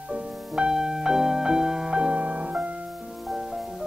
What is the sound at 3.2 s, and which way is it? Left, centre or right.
Music, centre.